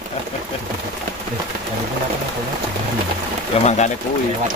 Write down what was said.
Walaupun aku ngobrolnya jari. Ya makanya kuwi. Lewat.